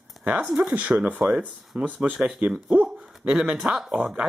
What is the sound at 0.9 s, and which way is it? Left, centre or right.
Speech, centre.